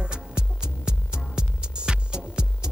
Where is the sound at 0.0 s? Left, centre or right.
Right.